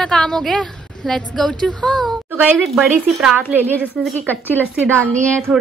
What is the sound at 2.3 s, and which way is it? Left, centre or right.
A woman's voice, centre.